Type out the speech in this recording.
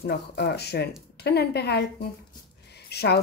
noch schön drinnen behalten. Schaut.